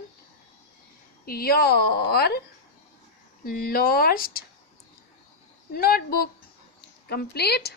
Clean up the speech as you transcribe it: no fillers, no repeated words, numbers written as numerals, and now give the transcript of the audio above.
Your lost notebook. Complete.